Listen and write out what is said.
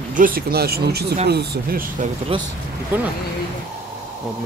Джойстиком надо еще научиться пользоваться. Видишь, так вот раз. Прикольно? Вот.